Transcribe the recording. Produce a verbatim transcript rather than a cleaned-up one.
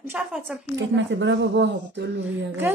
مش عارفه هتسامحيني ولا لا. كانت معتبراه باباها، بتقول له يا بابا.